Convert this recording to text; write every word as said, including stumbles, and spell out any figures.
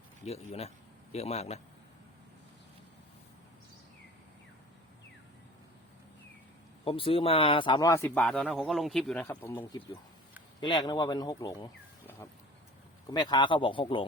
เยอะอยู่นะ เยอะมากนะ ผมซื้อมาสามร้อยสิบบาทตอนนั้นผมก็ลงคลิปอยู่นะครับ ผมลงคลิปอยู่ ที่แรกนึกว่าเป็นฮกหลงนะครับ ก็แม่ค้าเขาบอกฮกหลง